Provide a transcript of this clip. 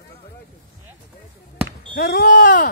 Хорош!